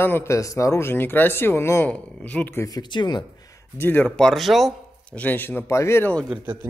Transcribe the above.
Снаружи некрасиво, но жутко эффективно. Дилер поржал, женщина поверила, говорит, это